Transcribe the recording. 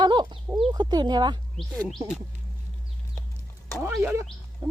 เอาลูกอู้คือตื่นเหรอวะ ตื่น อ๋อเดี๋ยวเดี๋ยว